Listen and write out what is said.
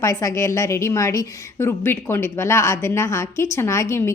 ಪಾಯಸಗೆ ಎಲ್ಲ ರೆಡಿ ಮಾಡಿ ರುಬ್ಬಿಟ್ಕೊಂಡಿದ್ವಲ್ಲ, ಅದನ್ನು ಹಾಕಿ ಚೆನ್ನಾಗಿ.